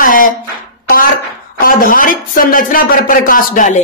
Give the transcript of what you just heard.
है? आधारित संरचना पर प्रकाश डालें।